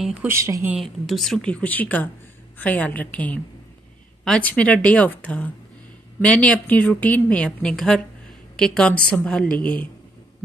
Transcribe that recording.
खुश रहें, दूसरों की खुशी का ख्याल रखें। आज मेरा डे ऑफ था। मैंने अपनी रूटीन में अपने घर के काम संभाल लिए।